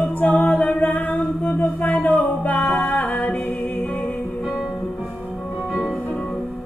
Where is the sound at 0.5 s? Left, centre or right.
Centre.